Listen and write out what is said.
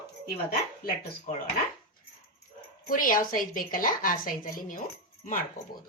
ಇವಾಗ ಲಟ್ಟಿಸ್ಕೊಳ್ಳೋಣ. ಪುರಿ ಯಾವ ಸೈಜ್ ಬೇಕಲ್ಲ ಆ ಸೈಜಲ್ಲಿ ನೀವು ಮಾಡ್ಕೋಬೋದು.